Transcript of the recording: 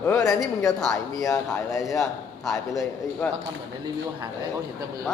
แทนที่มึงจะถ่ายเมียถ่ายอะไรใช่ไหมถ่ายไปเลยเอ้ยว่า ก็ทำเหมือนในรีวิวอาหารให้เขาเห็นแต่มือ